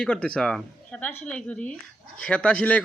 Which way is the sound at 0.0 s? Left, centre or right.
Centre.